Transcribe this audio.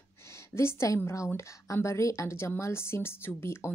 This time round, Amber Ray and Jamal seems to be on